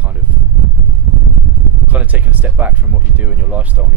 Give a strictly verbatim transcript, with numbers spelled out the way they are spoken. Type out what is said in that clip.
Kind of, kind of taking a step back from what you do in your lifestyle and your